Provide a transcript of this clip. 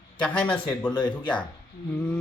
จะให้มันเสร็จหมดเลยทุกอย่าง อื